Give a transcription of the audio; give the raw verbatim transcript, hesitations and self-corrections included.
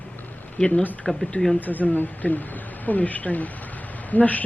Jednostka bytująca ze mną w tym pomieszczeniu. Na